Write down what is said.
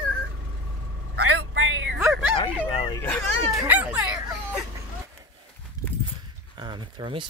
Root beer. Where are you, Ellie? Oh my God. Throw me some.